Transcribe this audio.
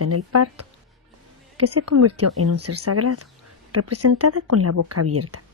En el parto, que se convirtió en un ser sagrado, representada con la boca abierta.